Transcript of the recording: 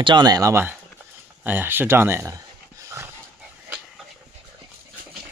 胀奶了吧？哎呀，是胀奶了。